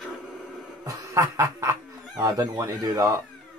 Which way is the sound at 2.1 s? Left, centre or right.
Right.